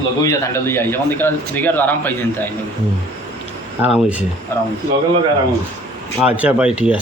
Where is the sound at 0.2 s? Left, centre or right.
Centre.